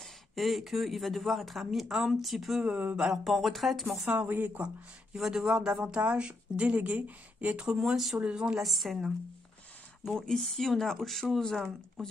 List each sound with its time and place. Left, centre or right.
0.0 s speech: centre
2.6 s speech: right
3.1 s speech: centre
4.3 s speech: right
5.1 s speech: centre; by 7.6 s right
7.6 s speech: centre
8.2 s speech: right
8.6 s speech: centre
10.2 s speech: centre